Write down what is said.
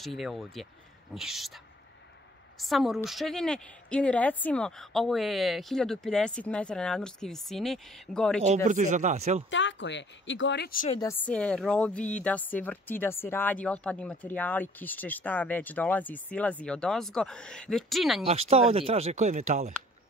Žive ovdje? Ništa. Samo ruševine ili recimo, ovo je 1050 metara nadmorske visine, gore će da se... Ovo brdo iza nas, jel? Tako je. I gore će da se rovi, da se vrti, da se radi otpadni materijali, kiše, šta već dolazi, silazi odozgo. Većina njih A šta ovdje traže, koje metale?